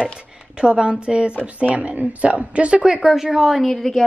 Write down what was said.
12 ounces of salmon. So just a quick grocery haul. I needed to get